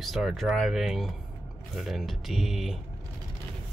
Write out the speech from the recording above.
Start driving, put it into D.